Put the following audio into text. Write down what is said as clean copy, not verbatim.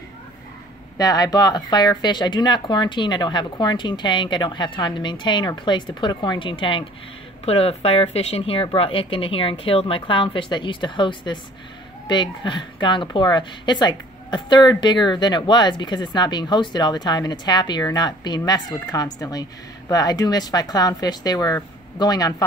That I bought a firefish. I do not quarantine. I don't have a quarantine tank. I don't have time to maintain or place to put a quarantine tank. Put a firefish in here. It brought ick into here and killed my clownfish that used to host this big Gongopora. It's like a third bigger than it was because it's not being hosted all the time and it's happier not being messed with constantly. But I do miss my clownfish. They were going on